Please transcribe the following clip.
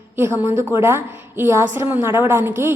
ఇక ముందు కూడా ఈ ఆశ్రమం నడవడానికి.